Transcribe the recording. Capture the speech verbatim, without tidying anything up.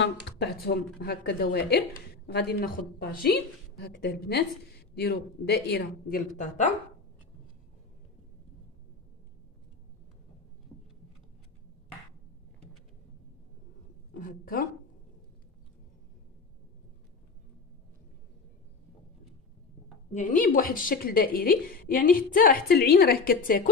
قطعتهم هكا دوائر. غادي ناخذ الطاجين هكذا البنات، ديروا دائرة ديال البطاطا، هكا يعني بواحد الشكل دائري، يعني حتى حتى العين راه كتاكل.